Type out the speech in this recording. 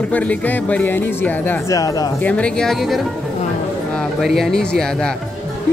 ऊपर लिखा है बिरयानी ज़्यादा। ज़्यादा। कैमरे के आगे करो। हाँ, बिरयानी ज़्यादा।